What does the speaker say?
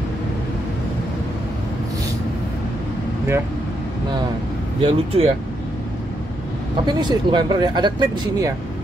Ya. Nah, dia lucu ya. Tapi ini sih lumayan berat ya. Ada klip di sini ya.